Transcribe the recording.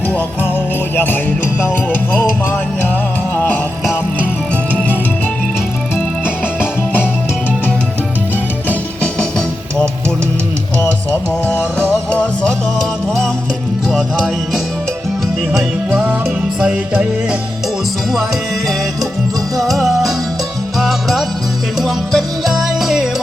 พวกเขาอย่าให้ลูกเต้าเขามายากนำ ขอบคุณอสมรพสตท้องถิ่นทั่วไทย ที่ให้ความใส่ใจผู้สูงวัยทุกทุกท่านภาครัฐเป็นห่วงเป็นใย